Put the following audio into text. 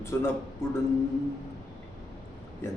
చునప్పుడు.